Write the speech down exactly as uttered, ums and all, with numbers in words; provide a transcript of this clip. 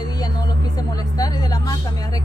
Día no los quise molestar y de la masa me agarré.